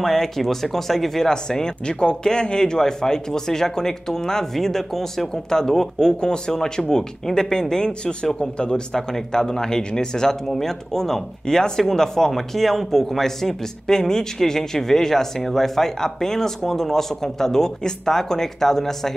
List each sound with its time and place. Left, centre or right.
0.0 s a man's voice: centre